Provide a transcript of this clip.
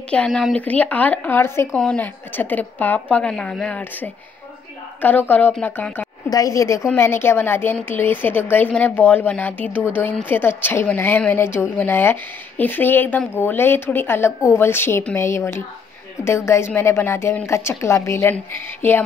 क्या नाम लिख रही है? Are, are से कौन है? अच्छा तेरे पापा का नाम है आर से। करो करो अपना काम। गाइस ये देखो मैंने क्या बना दिया इन क्ले से। देखो गाइस मैंने बॉल बना दी दो दो, इनसे तो अच्छा ही बनाया है मैंने जो भी बनाया है। इससे ये एकदम गोल है, ये थोड़ी अलग ओवल शेप में है ये वाली। देखो गाइस मैंने बना दिया इनका चकला बेलन। ये।